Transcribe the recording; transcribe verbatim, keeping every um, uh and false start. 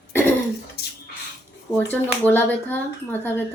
প্রচণ্ড গলা ব্যথা, মাথা ব্যথা।